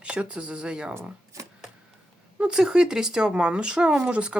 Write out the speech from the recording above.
Що це за заява? Ну, це хитрість і обман. Ну, що я вам можу сказати?